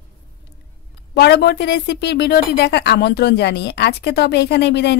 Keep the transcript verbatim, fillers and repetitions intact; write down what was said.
পরবর্তী রেসিপির ভিডিওটি দেখার আমন্ত্রণ জানিয়ে আজকে তবে এখানে বিদায়।